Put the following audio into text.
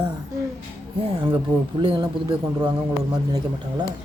ம். ஏன் அங்கே பிள்ளைங்கள்லாம் புது பேக் கொண்டு வருவாங்க, உங்களை ஒரு மாதிரி நினைக்க மாட்டாங்களா?